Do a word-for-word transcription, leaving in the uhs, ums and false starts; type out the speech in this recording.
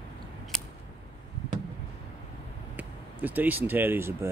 There's decent areas of